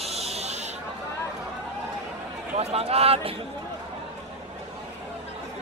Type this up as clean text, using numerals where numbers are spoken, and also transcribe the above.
Semangat.